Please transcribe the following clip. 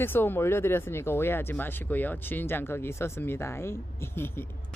소음 올려드렸으니까 오해하지 마시고요. 주인장 거기 있었습니다.